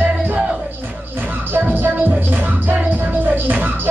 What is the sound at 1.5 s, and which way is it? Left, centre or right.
Music, right.